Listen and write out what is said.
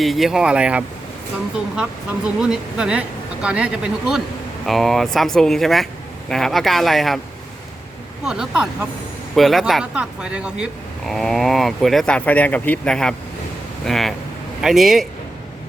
ยี่ห้ออะไรครับ ซัมซุงครับซัมซุงรุ่นนี้แบบนี้อาการนี้จะเป็นทุกรุ่น อ๋อซัมซุงใช่ไหมนะครับ อาการอะไรครับ เปิดแล้วตัดครับ เปิดแล้วตัด ไฟแดงกระพริบ อ๋อ เปิดแล้วตัดไฟแดงกระพริบนะครับ อันนี้